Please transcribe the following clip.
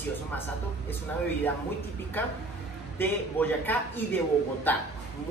Masato es una bebida muy típica de Boyacá y de Bogotá.